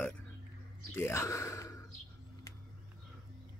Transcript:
But yeah.